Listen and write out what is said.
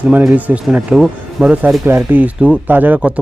సినిమాని రిలీజ్ చేస్తున్నట్లు మరోసారి క్లారిటీ ఇస్తూ తాజాగా కొత్త.